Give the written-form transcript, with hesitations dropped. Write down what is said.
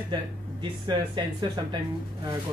This sensor sometimes got